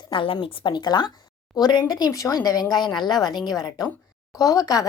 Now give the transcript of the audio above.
நல்லா மிக்ஸ் பண்ணிக்கலாம். ஒரு 2 நிமிஷம் இந்த வெங்காயம் நல்லா வதங்கி வரட்டும். கோவக்காவை